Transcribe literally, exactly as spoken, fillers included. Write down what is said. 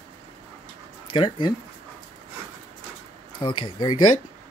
Gunner, in. Okay, very good.